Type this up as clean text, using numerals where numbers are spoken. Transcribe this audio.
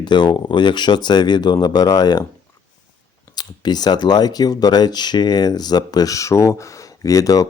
Якщо це відео набирає 50 лайків, до речі, запишу відео.